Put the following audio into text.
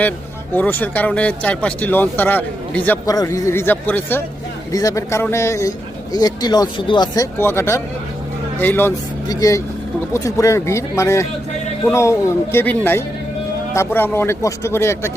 ওরসের কারণে 4-5টি লঞ্চ তারা রিজার্ভ করেছে। রিজার্ভের কারণে এই একটি লঞ্চ শুধু আছে কুয়াকাটার। এই লঞ্চটিকে প্রচুর পরিমাণে ভিড়, মানে কোনো কেবিন নাই। তারপরে আমরা অনেক কষ্ট করে একটা